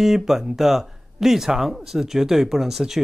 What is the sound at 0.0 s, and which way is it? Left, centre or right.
Speech, centre.